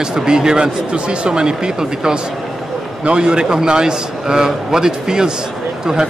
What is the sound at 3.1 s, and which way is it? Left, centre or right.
Speech, right.